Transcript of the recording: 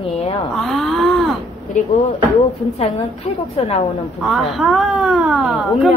이에요. 아. 그리고 요 분창은 칼국수 나오는 분창. 아하. 네, 그럼.